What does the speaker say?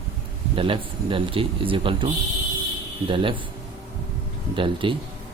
Del F del t is equal to del F del t.